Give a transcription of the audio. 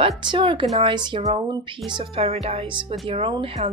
But to organize your own piece of paradise with your own hands.